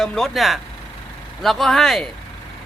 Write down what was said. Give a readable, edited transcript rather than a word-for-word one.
มรถเนี่ย เราก็ให้